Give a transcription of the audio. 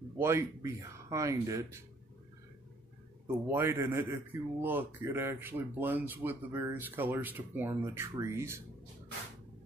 White behind it. The white in it, if you look, it actually blends with the various colors to form the trees.